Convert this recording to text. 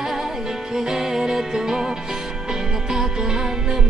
いけれど、あなたが眠。